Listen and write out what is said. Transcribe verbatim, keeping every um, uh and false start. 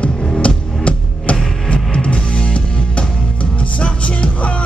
'Cause I can.